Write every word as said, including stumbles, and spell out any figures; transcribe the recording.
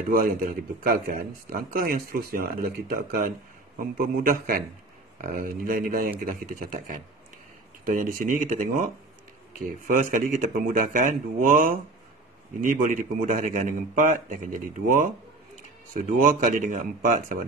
Jadual yang telah dibekalkan, langkah yang seterusnya adalah kita akan mempermudahkan uh, nilai-nilai yang telah kita catatkan. Contohnya di sini kita tengok. Okey, first kali kita permudahkan dua. Ini boleh dipermudah dengan dengan empat, dia akan jadi dua. So dua kali dengan empat sama.